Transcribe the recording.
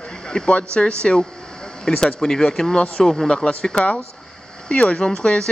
E pode ser seu. Ele está disponível aqui no nosso showroom da Classificarros e hoje vamos conhecer.